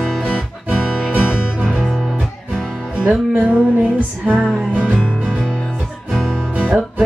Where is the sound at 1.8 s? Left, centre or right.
Centre.